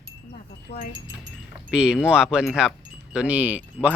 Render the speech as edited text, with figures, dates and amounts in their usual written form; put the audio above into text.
มากับปล่อย ปี้งัวเพิ่นครับ ตัวนี้บ่